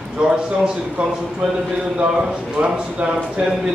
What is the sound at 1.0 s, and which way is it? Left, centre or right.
Speech, right.